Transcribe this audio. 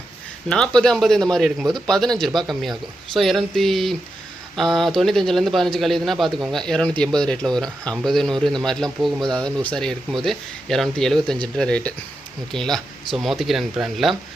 40, 50 இந்த மாதிரி எடுக்கும்போது 15 ரூபாய் கம்மியாகும். ஸோ 295லேருந்து 15 கழியுதுன்னா பார்த்துக்கோங்க, 280 ரேட்டில் வரும். 50, 100 இந்த மாதிரிலாம் போகும்போது, அதாவது 100 சாரி எடுக்கும்போது 275ன்ற ரேட்டு. ஓகேங்களா? ஸோ மோத்திகிரண் பிராண்டில்.